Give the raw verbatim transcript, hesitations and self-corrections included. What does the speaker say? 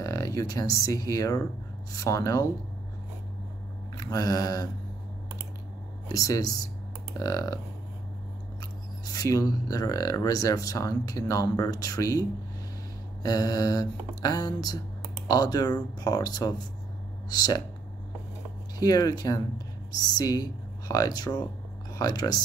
Uh, you can see here funnel. Uh, this is uh, fuel reserve tank number three, uh, and other parts of ship. Here you can see hydro hydro.